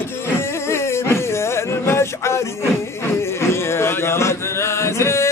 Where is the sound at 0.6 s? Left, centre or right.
Left.